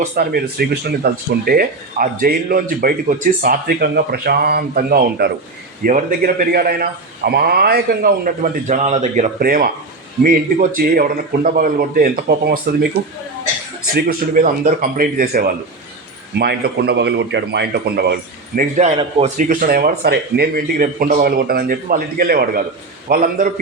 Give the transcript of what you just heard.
వస్తారు మీరు శ్రీకృష్ణుని తలుచుకుంటే ఆ జైల్లోంచి బయటకు వచ్చి సాత్వికంగా ప్రశాంతంగా ఉంటారు. ఎవరి దగ్గర పెరిగాడు ఆయన? అమాయకంగా ఉన్నటువంటి జనాల దగ్గర ప్రేమ. మీ ఇంటికి వచ్చి ఎవరైనా కుండ పగలు కొడితే ఎంత కోపం వస్తుంది మీకు? శ్రీకృష్ణుడి మీద అందరూ కంప్లైంట్ చేసేవాళ్ళు, మా ఇంట్లో కుండ పగలు కొట్టాడు, మా ఇంట్లో కుండ పగలు. నెక్స్ట్ డే ఆయన శ్రీకృష్ణుడు ఏవాడు, సరే నేను మీ ఇంటికి రేపు కుండ పగలు కొట్టానని చెప్పి వాళ్ళ ఇంటికి వెళ్ళేవాడు కాదు. వాళ్ళందరూ.